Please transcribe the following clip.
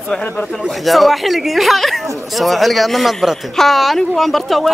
Sawaaxiligii. Sawaaxiliga adna maad baratay? Haa, anigu waan barto.